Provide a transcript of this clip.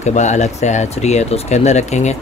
के बाद अलग से हैचरी है तो उसके अंदर रखेंगे।